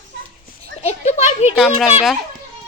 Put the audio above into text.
একটু পর কামরাঙ্গা।